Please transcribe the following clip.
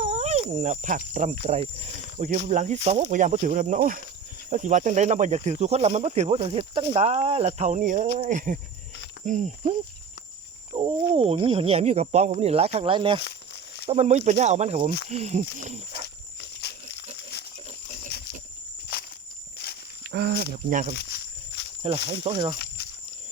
ย หน้าผากตรำไตร โอเคผม หลังที่สอง โอ้ ก็ย่านบ่ถืกครับเนาะ แล้วสิว่าจังใดเนาะ บ่อยากถืกสู่คนละ มันบ่ถืก บ่ถืกเฮ็ดจังใดล่ะเฒ่านี่เอ้ย โอ้ มีหอยแหย่ มีกระป๋องผมนี่หลายคักหลายแน่ แต่มันบ่มีปัญญาเอามันครับผม ครับ ยางครับ ให้ล่ะ ให้สองเห็นเนาะ